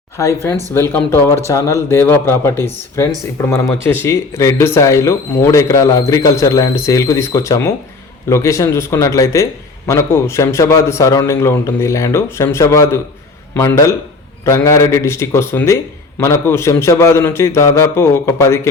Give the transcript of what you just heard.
Hi friends, welcome to our channel Deva Properties. Friends, ఇప్పుడు మనం వచ్చేసి రెడ్ సాయిలు 3 ఎకరాల అగ్రికల్చర్ ల్యాండ్ సేల్కు తీసుకొచ్చాము. లొకేషన్ చూసుకున్నట్లయితే మనకు శంషాబాద్ సరౌండింగ్లో ఉంటుంది ల్యాండ్. శంషాబాద్ మండల్, రంగారెడ్డి డిస్టిక్ వస్తుంది. మనకు శంషాబాద్ నుంచి దాదాపు ఒక 10